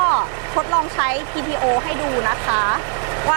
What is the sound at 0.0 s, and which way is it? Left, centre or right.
Vehicle, right.